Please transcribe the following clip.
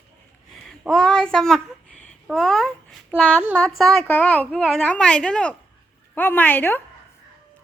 โอ้ย สมัคร โอ้ย หลานชายข่อยเว้าคือเว้านะ เอาใหม่ดูลูก เว้าใหม่ดู